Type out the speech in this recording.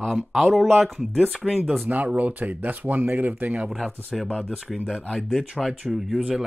Autolock, this screen does not rotate. That's one negative thing I would have to say about this screen, that I did try to use it.